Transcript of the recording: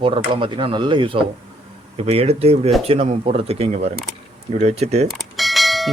போடுறப்பெல்லாம் பார்த்திங்கன்னா நல்ல யூஸ் ஆகும். இப்போ எடுத்து இப்படி வச்சு நம்ம போடுறதுக்கு இங்கே பாருங்கள், இப்படி வச்சுட்டு.